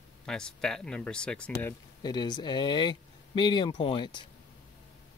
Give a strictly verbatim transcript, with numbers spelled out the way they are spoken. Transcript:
Nice fat number six nib. It is a medium point.